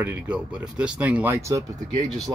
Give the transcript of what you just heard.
Ready to go. But if this thing lights up, if the gauges